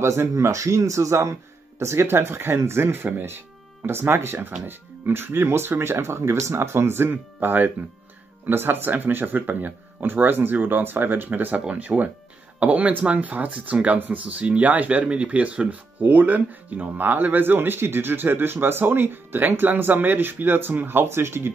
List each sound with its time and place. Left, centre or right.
0.0 s speech: right
1.8 s speech: right
7.3 s speech: right